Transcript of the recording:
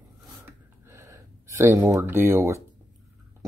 Same ordeal with